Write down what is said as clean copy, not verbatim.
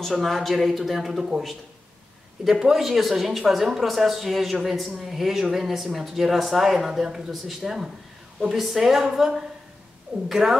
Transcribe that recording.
Funcionar direito dentro do Koshta. E depois disso, a gente fazer um processo de rejuvenescimento de Rasayana dentro do sistema, observa o grau.